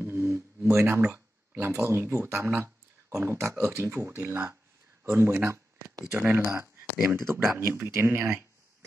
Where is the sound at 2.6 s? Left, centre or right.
Right.